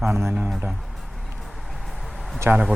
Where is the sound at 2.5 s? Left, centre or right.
Right.